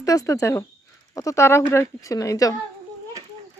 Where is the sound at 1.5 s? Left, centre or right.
Left.